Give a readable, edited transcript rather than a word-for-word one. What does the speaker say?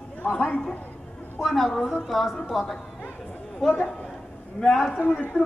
మహా అయితే ఓ నెల రోజులు క్లాసులు పోతాయి. పోతే మ్యాథ్స్ ఎత్తున.